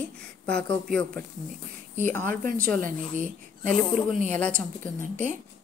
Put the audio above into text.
బాగా ఉపయోగపడుతుంది. ఈ ఆల్బెండజోల్ అనేది నల్లి పురుగుల్ని ఎలా చంపుతుందంటే,